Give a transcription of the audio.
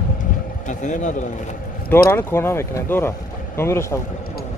Кондиционер надорам. Дорани кор намекунад, дора. Номерош таб.